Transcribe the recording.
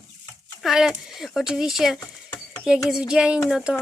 Ale oczywiście jak jest w dzień, no to.